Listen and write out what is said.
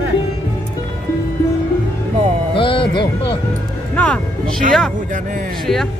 No, xía. Xía.